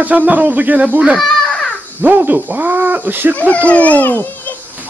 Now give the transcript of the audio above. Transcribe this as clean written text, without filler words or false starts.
Kaçanlar oldu gene Buğlem. Ne oldu? Aa, ışıklı top.